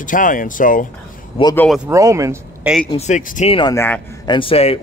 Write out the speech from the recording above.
Italian, so we'll go with Romans 8:16 on that and say,